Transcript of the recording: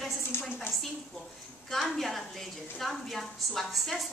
1355 cambia las leyes, cambia su acceso.